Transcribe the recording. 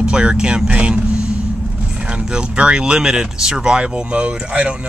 Player campaign and the very limited survival mode. I don't know.